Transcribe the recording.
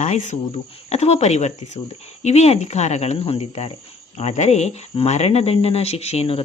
ಬದಲಾಯಿಸುವುದು ಅಥವಾ ಪರಿವರ್ತಿಸುವುದು ಇವೇ ಅಧಿಕಾರಗಳನ್ನು ಹೊಂದಿದ್ದಾರೆ. ಆದರೆ ಮರಣದಂಡನಾ ಶಿಕ್ಷೆಯನ್ನು.